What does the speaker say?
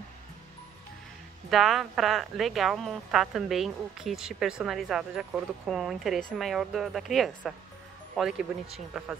Dá pra legal montar também o kit personalizado de acordo com o interesse maior da criança. Olha que bonitinho pra fazer.